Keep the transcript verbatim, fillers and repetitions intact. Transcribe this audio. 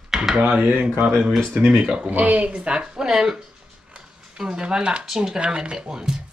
Tigaie în care nu este nimic acum. Exact. Punem undeva la cinci grame de unt.